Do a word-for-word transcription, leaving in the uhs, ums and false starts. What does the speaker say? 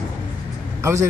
I was at